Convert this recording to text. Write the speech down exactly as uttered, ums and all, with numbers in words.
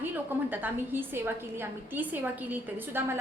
लोक म्हणतात, आम्ही ही सेवा केली, आम्ही ती सेवा केली, तरीसुद्धा आम्हाला.